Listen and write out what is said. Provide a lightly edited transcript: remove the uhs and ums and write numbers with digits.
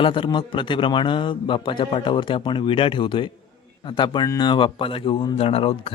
चला तर मग प्रथेप्रमाणे बाप्पाच्या पाटावरती आपण विडा ठेवतोय. आता आपण बाप्पाला घेऊन जाणार आहोत.